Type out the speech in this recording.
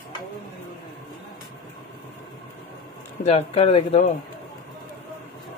ଝରକାରେ ଦେଖିଦବ।